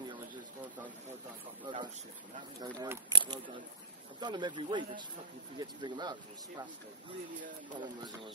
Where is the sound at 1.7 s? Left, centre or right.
Centre.